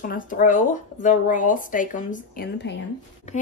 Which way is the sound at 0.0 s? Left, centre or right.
Left.